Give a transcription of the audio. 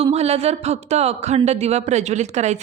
तुम्हाला जर फक्त अखंड दिवा प्रज्वलित करायचा.